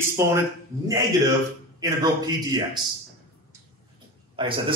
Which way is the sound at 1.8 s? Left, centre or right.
Centre.